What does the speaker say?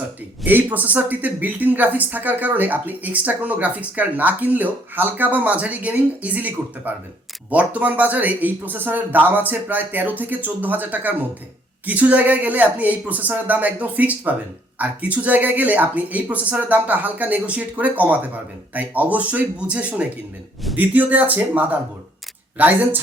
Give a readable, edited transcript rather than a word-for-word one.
এই প্রসেসরটিতে built in graphics থাকার কারণে আপনি এক্সট্রা কোনো গ্রাফিক্স কার্ড না কিনলেও হালকা বা মাঝারি গেমিং ইজিলি করতে পারবেন। বর্তমান বাজারে এই প্রসেসরের দাম আছে প্রায় 13 থেকে 14 হাজার টাকার মধ্যে। কিছু জায়গায় গেলে আপনি এই প্রসেসরের দাম একদম ফিক্সড পাবেন, আর কিছু জায়গায় গেলে আপনি এই প্রসেসরের দামটা হালকা নেগোশিয়েট করে কমাতে পারবেন। তাই অবশ্যই বুঝে শুনে কিনবেন। দ্বিতীয়তে আছে মাদারবোর্ড। রাইজেন।